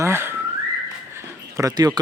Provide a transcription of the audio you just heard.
ప్రతి ఒక్క.